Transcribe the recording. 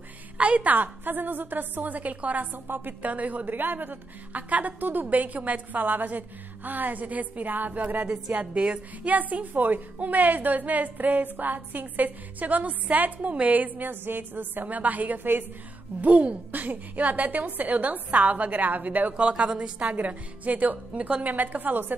Aí tá, fazendo os ultrassons, aquele coração palpitando, eu e Rodrigo, ai meu Deus, a cada tudo bem que o médico falava, a gente respirava, eu agradecia a Deus. E assim foi, um mês, 2 meses, 3, 4, 5, 6. Chegou no sétimo mês, minha gente do céu, minha barriga fez BUM! Eu até tenho eu dançava grávida, eu colocava no Instagram. Gente, quando minha médica falou, você